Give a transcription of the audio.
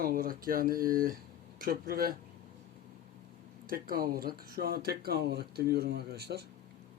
Olarak yani köprü ve tek kanal olarak, şu anda tek kanal olarak deniyorum arkadaşlar.